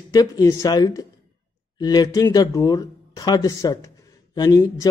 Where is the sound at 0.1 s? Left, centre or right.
Centre.